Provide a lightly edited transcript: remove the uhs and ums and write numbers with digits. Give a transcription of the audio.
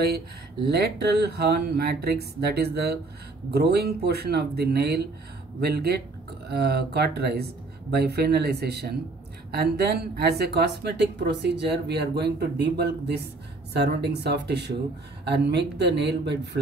By lateral horn matrix, that is the growing portion of the nail, will get cauterized by phenolization, and then as a cosmetic procedure we are going to debulk this surrounding soft tissue and make the nail bed